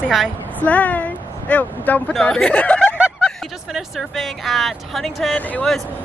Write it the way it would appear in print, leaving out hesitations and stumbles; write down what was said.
Say hi. Slay. Ew, don't put that in. We just finished surfing at Huntington. It was